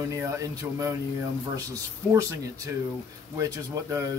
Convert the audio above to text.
Into ammonium versus forcing it to, which is what